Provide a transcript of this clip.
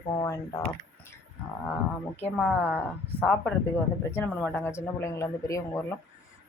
And முக்கியமாக சாப்பிட்றதுக்கு வந்து பிரச்சனை பண்ண மாட்டாங்க. சின்ன பிள்ளைங்கள்லேருந்து பெரியவங்க வரலும்.